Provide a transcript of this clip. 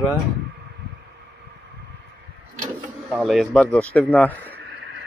Ale jest bardzo sztywna.